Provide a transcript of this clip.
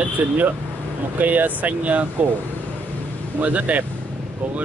Chuyển nhượng một cây sanh cổ cũng rất đẹp, có.